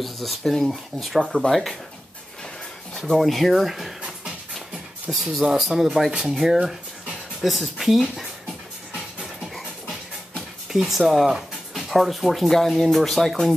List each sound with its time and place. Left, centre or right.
0.0 s speech: centre
1.2 s speech: centre
1.5 s speech: centre
2.9 s speech: centre
5.1 s speech: centre
10.7 s speech: centre